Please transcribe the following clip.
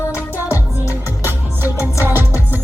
시간 참.